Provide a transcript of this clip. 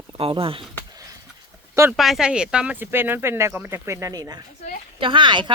ออกด้วย ต้นปลายสาเหตุตอนมันสิเป็นมันเป็นได้ก็มันจะเป็นนั่นนี่นะ เจ้าหายเขา